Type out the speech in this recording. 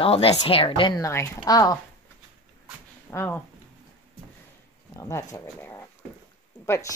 All this hair, didn't I? Oh. Oh. Oh, that's over there. But